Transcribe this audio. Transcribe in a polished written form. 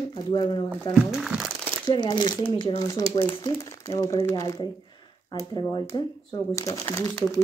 a 2,99 euro. Cereali e semi c'erano solo questi, ne avevo presi altri altre volte, solo questo gusto qui.